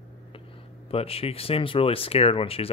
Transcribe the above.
But she seems really scared when she's